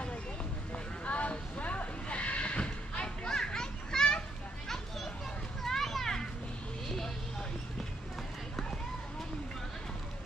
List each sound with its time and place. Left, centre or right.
1.0 s horse: left; by 4.2 s centre
4.6 s children playing: centre